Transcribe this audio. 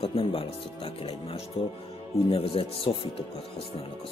Nem választották el egymástól, úgynevezett szofitokat használnak a.